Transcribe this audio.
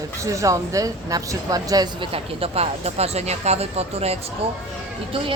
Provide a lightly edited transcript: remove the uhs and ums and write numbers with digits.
Przyrządy, na przykład dżezwy takie do parzenia kawy po turecku. I tu